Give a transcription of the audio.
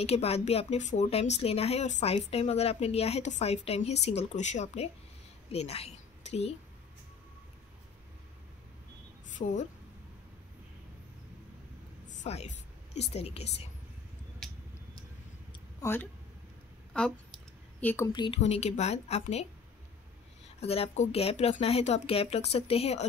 के बाद भी आपने 4 टाइम्स लेना है और 5 टाइम अगर आपने लिया है तो 5 टाइम ही सिंगल क्रोशिया आपने लेना है। 3 4 5 इस तरीके से। और अब ये कंप्लीट होने के बाद आपने अगर आपको गैप रखना है तो आप गैप रख सकते हैं और।